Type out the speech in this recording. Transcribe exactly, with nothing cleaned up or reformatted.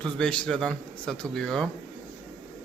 otuz beş liradan satılıyor.